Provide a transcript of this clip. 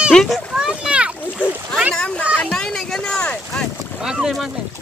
আয় নাম না, নাই নাই কেন আয়। মাছ নেই, মাছ নেই।